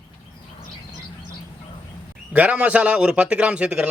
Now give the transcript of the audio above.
கரம் மசாலா ஒரு 10 கிராம் சேர்த்துக்கலாம்.